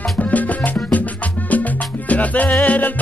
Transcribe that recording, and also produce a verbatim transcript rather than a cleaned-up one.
Quisiera ser el